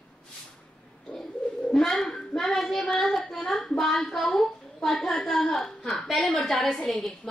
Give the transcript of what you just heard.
Ma'am ऐसे ही बना सकते हैं ना, बालकौ पठतः। हाँ, पहले मर्जारे से लेंगे।